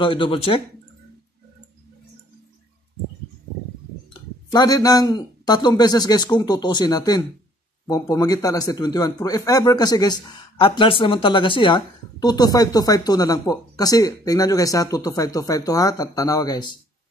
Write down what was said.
I-double check. Flooded ng tatlong beses guys kung tutuusin natin. Pumagitan lang sa 21. Pero if ever kasi guys, at large naman talaga siya, 225252 na lang po. Kasi tingnan nyo guys ha, 225252 ha, tanawa guys.